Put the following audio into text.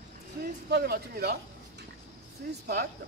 Sweet spot을 맞춥니다. Sweet spot.